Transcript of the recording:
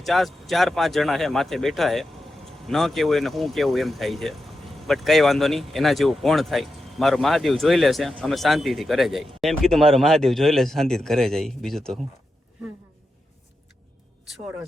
ચાર ચાર પાંચ જણા છે, માથે બેઠા છે. ન કેવું એને હું કેવું એમ થાય છે, બટ કંઈ વાંધો નહીં, એના જેવું કોણ થાય? મારો મહાદેવ જોઈ લેશે, અમે શાંતિથી ઘરે જઈએ. એમ કીધું, મારો મહાદેવ જોઈ લેશે, શાંતિથી ઘરે જઈએ, બીજું તો હું. છોડો.